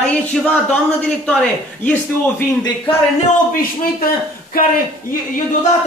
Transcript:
E ceva, doamnă directoare, este o vindecare neobișnuită care e deodată.